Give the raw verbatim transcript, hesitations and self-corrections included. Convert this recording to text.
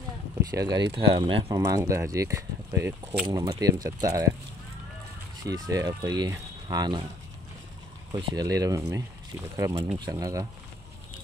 ꯑꯩꯈꯣꯏ ꯁꯤꯗ ꯒꯥꯔꯤ ꯊꯝꯃꯦ ꯃꯃꯥꯡꯗ ꯍꯧꯖꯤꯛ ꯑꯩꯈꯣꯏ ꯈꯣꯡꯅ ꯃꯇꯦꯛ ꯑꯃ ꯆꯠꯇꯥꯔꯦ꯫ ꯁꯤꯁꯦ ꯑꯩꯈꯣꯏꯒꯤ ꯍꯥꯟꯅ ꯑꯩꯈꯣꯏ ꯁꯤꯗ ꯂꯩꯔꯝꯃꯤ, ꯁꯤꯗ ꯈꯔ ꯃꯅꯨꯡ ꯆꯪꯉꯒ꯫